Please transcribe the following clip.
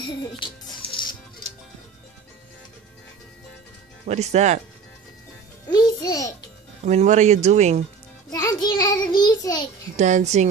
What is that? Music. I mean, what are you doing? Dancing at the music. Dancing.